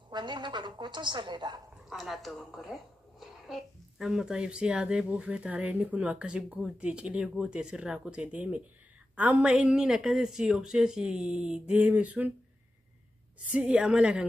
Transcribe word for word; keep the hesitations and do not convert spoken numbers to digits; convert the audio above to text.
Wanni inni godhu guutuun sirriidha. Anaa dogongoree. Amma taayibsi yaadee buufee taaree inni kun akkasi guutte cilee goote sirraa kute deeme. Amma inni akkasi si obsee si deeme sun si'i amala kan.